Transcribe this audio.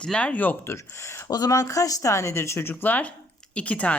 Yoktur. O zaman kaç tanedir çocuklar? 2 tane.